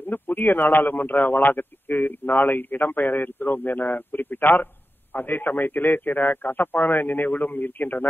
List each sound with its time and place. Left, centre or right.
0.0 s a man's voice: left